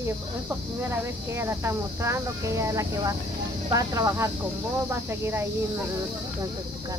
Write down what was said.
Es por primera vez que ella la está mostrando, que ella es la que va a trabajar con vos, va a seguir ahí en tu.